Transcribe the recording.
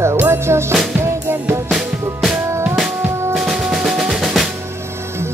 我就是每天都吃不够。